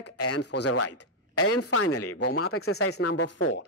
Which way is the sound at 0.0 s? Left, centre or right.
Left.